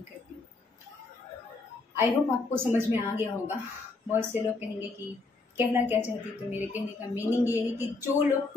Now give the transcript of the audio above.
करती हूँ। I hope आपको समझ में आ गया होगा। बहुत से लोग कहेंगे कि कहना क्या चाहती, तो मेरे कहने का मीनिंग ये है कि जो लोग।